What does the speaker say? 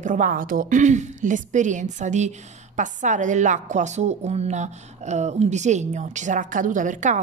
Provato l'esperienza di passare dell'acqua su un disegno, ci sarà caduta per caso.